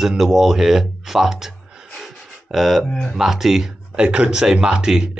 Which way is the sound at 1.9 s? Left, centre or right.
Centre.